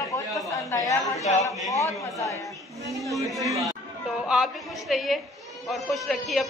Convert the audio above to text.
बहुत पसंद आया माशाअल्लाह, बहुत मज़ा आया। तो आप भी खुश रहिए और खुश रखिए।